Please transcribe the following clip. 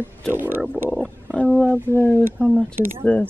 Adorable. I love those. How much is this?